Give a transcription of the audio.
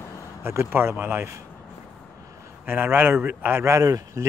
a good part of my life. And I'd rather live.